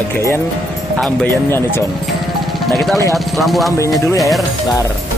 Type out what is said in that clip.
Bagian ambeyennya nih John. Nah, kita lihat lampu ambeyennya dulu ya, Bentar.